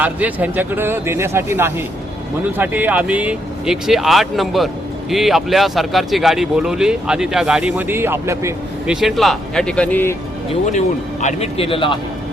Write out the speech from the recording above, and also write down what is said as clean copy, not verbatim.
Charges ह्यांच्याकडं देण्यासाठी नाही, म्हणूनसाठी आम्ही 108 नंबर ही आपल्या सरकारची गाडी बोलवली आणि त्या गाडीमध्ये आपल्या पेशंटला या ठिकाणी घेऊन येऊन ॲडमिट केलेलं आहे.